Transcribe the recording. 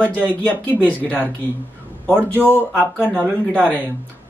बज जाएगी आपकी बेस गिटार की। और जो आपका नायलॉन गिटार है।